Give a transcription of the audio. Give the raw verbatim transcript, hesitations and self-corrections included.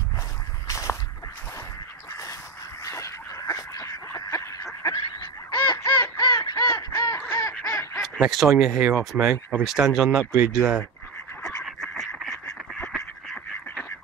Next time you hear off me, I'll be standing on that bridge there.